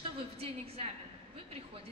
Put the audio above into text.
Что вы в день экзамена, вы приходите.